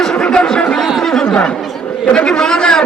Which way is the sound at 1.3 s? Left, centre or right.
Left.